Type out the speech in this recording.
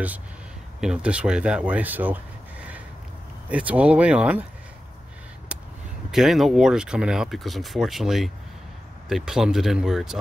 You know, this way, that way. So it's all the way on. Okay, no water's coming out because unfortunately they plumbed it in where it's